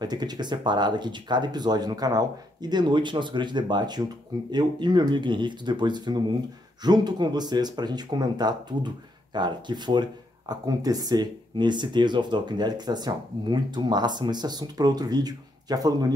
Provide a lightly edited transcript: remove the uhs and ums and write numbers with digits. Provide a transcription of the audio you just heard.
Vai ter crítica separada aqui de cada episódio no canal. E de noite, nosso grande debate junto com eu e meu amigo Henrique do Depois do Fim do Mundo, junto com vocês, pra gente comentar tudo, cara, que for acontecer nesse Tales of the Walking Dead, que tá assim, ó, muito massa, mas esse assunto para outro vídeo. Já falando nisso,